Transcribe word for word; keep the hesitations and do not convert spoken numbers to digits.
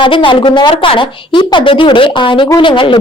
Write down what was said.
നൽകുന്നവർക്കാണ് ഈ പദ്ധതിയുടെ ആനുകൂല്യങ്ങൾ.